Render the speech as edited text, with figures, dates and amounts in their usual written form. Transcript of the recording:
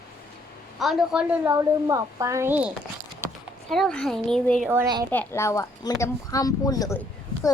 อ๋อทุกคนเราลืมบอกไป ถ้าเราถ่ายในวิดีโอใน iPad เราอ่ะ มันจะห้ามพูดเลย